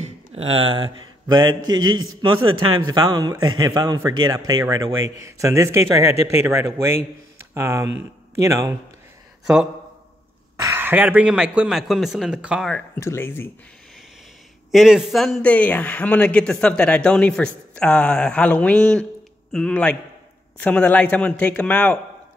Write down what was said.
But most of the times, if I don't forget, I play it right away. So in this case right here, I did play it right away. You know, so I gotta bring in my equipment. My equipment's still in the car. I'm too lazy. It is Sunday. I'm gonna get the stuff that I don't need for Halloween. Like some of the lights, I'm gonna take them out.